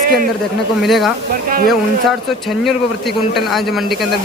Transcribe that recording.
के अंदर देखने को मिलेगा। ये 5996 रुपये प्रति क्विंटल आज मंडी के अंदर।